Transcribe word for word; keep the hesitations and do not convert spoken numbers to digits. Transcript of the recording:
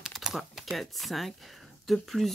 trois, quatre, cinq, de plusieurs.